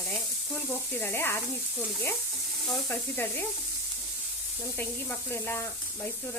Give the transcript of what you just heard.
ಸ್ಕೂಲ್ಗೆ ಹೋಗ್ತಿದ್ದಾಳೆ, ಆರ್ಮಿ ಸ್ಕೂಲ್ಗೆ ಅವಳು ಕಳಿಸಿದ್ದಾಳ್ರಿ. ನಮ್ಮ ತಂಗಿ ಮಕ್ಕಳು ಎಲ್ಲ ಮೈಸೂರು.